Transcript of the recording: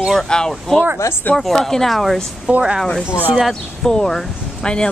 4 hours. Well, less than 4 fucking hours. 4 hours. You see that? 4. My nails.